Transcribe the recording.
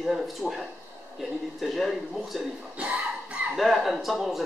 مفتوحة يعني للتجارب المختلفة، لا أن تبرز.